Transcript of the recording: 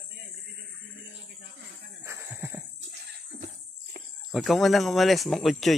Huwag ka munang umalis, Mang Utchoy.